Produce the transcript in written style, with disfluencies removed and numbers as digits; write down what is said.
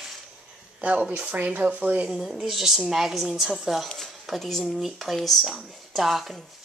That will be framed, hopefully. And these are just some magazines. Hopefully I'll put these in a neat place. Doc and